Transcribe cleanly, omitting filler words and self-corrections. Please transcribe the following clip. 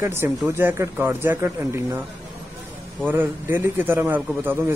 SIM 2 jacket, card jacket, antenna. और daily की तरह मैं आपको बता दूं।